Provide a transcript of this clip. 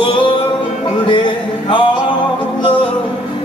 Would it all look?